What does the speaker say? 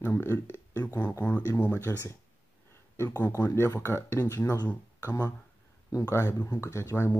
Nam ir kono kono ir mo macerse ir kono kono lefo ka irin cin nasu kama nun ka hebin hun ka ci mo.